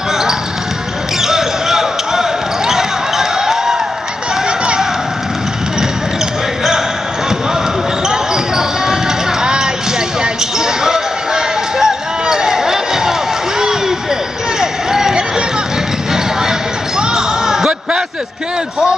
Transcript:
Good passes, kids.